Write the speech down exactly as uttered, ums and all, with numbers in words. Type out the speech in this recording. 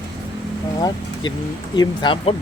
อ๋อกินอิ่มสามคน